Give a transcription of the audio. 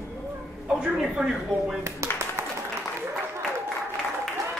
А почему никто не хлопает?